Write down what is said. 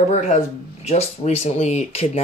Herbert has just recently kidnapped.